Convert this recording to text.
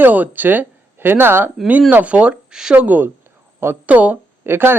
হচ্ছে হেনা মিন নফর সগোল, অর্থ এখানে।